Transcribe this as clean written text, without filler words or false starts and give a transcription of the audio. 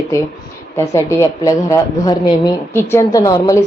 येते. त्यासाठी आपल्या घर नेहमी किचन तर नॉर्मली.